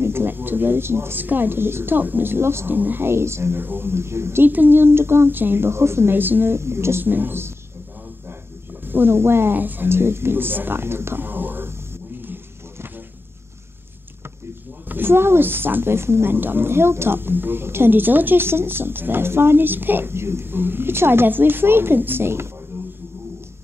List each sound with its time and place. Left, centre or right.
0.0 s a woman's voice: right
4.5 s a woman's voice: right
8.8 s a woman's voice: right
14.9 s a woman's voice: right
22.7 s a sound: right